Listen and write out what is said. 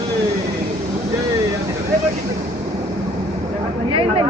येईल.